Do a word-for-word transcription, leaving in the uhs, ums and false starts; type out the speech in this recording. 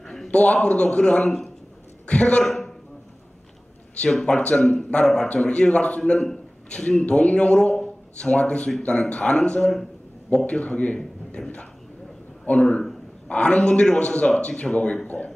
또 앞으로도 그러한 쾌거를 지역 발전, 나라 발전으로 이어갈 수 있는 추진 동력으로 성화될 수 있다는 가능성을 목격하게 됩니다. 오늘 많은 분들이 오셔서 지켜보고 있고.